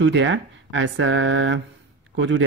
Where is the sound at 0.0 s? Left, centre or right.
Right.